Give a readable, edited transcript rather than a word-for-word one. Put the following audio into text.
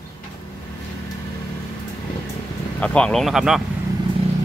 เอาท้องลงนะครับเนาะ